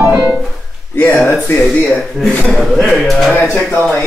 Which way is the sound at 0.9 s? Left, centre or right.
Left.